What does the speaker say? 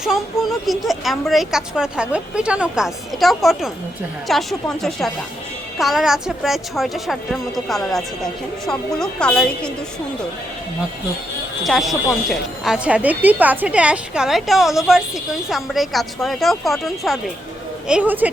সম্পূর্ণ কিন্তু এমব্রয়ডারি কাজ করা থাকবে, পেটানো কাজ। এটাও কটন। হচ্ছে, হ্যাঁ। 450 টাকা। কালার আছে প্রায় 6টা 7টার মতো কালার আছে, দেখেন সবগুলো কালারই কিন্তু সুন্দর। মাত্র 450। আচ্ছা, দেখতেই পাচ্ছেন এটা অ্যাশ কালার, এটা all over sequence embroidery কাজ করা, এটাও কটন ফ্যাব্রিক। এই হচ্ছে।